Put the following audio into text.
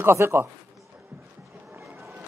ثقة.